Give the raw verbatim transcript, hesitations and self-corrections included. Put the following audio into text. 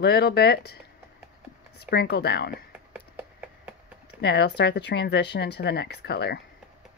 Little bit, sprinkle down. That'll start the transition into the next color.